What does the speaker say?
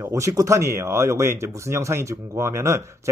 59턴이에요. 요거에 이제 무슨 영상인지 궁금하면은.